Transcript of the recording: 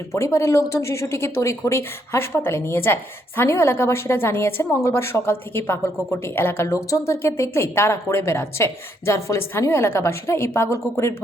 পরিবারের লোকজন শিশুটিকে তড়িঘড়ি হাসপাতালে নিয়ে যায়। স্থানীয় এলাকাবাসীরা জানিয়েছেন, মঙ্গলবার সকাল থেকেই পাগল কুকুরটি এলাকার লোকজনদেরকে দেখলেই তাড়া করে বেড়াচ্ছে, যার ফলে স্থানীয় এলাকাবাসীরা এই পাগল কুকুরের।